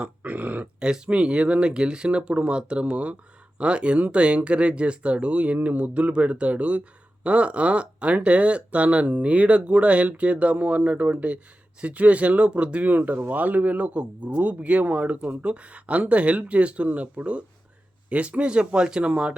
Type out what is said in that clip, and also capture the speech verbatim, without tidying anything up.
యష్మి ఏదన్నా గెలిచినప్పుడు మాత్రము ఎంత ఎంకరేజ్ చేస్తాడు, ఎన్ని ముద్దులు పెడతాడు అంటే తన నీడకు కూడా హెల్ప్ చేద్దాము అన్నటువంటి సిచ్యువేషన్లో పృథ్వీ ఉంటారు. వాళ్ళు వీళ్ళు ఒక గ్రూప్ గేమ్ ఆడుకుంటూ అంత హెల్ప్ చేస్తున్నప్పుడు యష్మి చెప్పాల్సిన మాట.